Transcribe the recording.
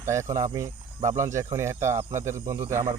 তাই এখন আমি ভাবলাম যে এখন একটা আপনাদের বন্ধুদের, আমার।